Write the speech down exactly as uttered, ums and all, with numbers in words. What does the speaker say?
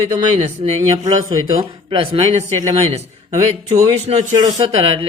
હોય તો માઇનસ ને અહીંયા પ્લસ હોય તો પ્લસ. માઇનસ છે એટલે માઇનસ. હવે ચોવીસનો છેડો સત્તર એટલે.